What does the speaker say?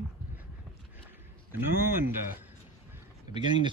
You know, and they're beginning to